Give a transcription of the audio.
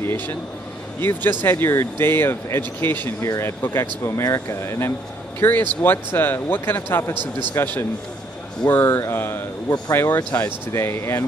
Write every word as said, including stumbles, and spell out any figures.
You've just had your day of education here at BookExpo America, and I'm curious what, uh, what kind of topics of discussion were, uh, were prioritized today, and